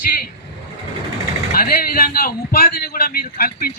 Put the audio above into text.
అదే విధంగా ఉపాధిని కూడా మీరు కల్పించ.